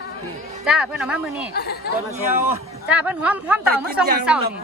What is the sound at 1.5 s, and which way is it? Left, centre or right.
Speech, left.